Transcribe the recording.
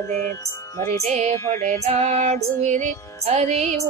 ಬರಿದೇ ಹೊಡೆದಾಡುವಿರಿ ಅರಿವು.